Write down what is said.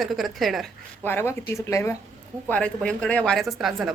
करत खेळणार. वारा बघा किती सुटलाय बघा, खूप वारा येतो भयंकर. या वाऱ्याचाच त्रास झाला.